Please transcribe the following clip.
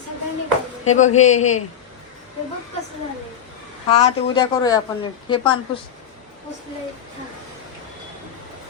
सगळं निघालं. हे बघ, हे हे. हे बघ कसं झालंय. हा, ते उद्या करूया आपण नीट. हे पान पुस. पुसलंय.